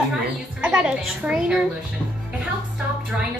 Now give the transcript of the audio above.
I got a trainer. It helps stop dryness.